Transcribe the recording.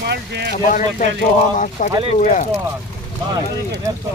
12 61 સોહામ આસ્થા કેટલું હે?